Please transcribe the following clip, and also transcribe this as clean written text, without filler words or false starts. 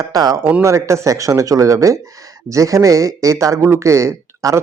তারটা অন্য আরেকটা সেকশনে চলে যাবে, যেখানে এই তারগুলোকে আরো।